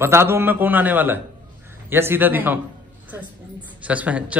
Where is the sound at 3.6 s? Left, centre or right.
Centre.